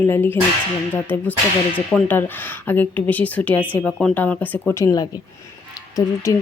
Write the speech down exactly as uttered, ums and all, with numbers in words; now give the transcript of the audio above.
লিখে নিচ্ছিলাম, যাতে বুঝতে পারি যে কোনটার আগে একটু বেশি ছুটি আছে বা কোনটা আমার কাছে কঠিন লাগে। তো রুটিন।